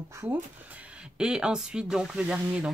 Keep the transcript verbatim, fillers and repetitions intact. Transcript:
Beaucoup. Et ensuite, donc le dernier, donc.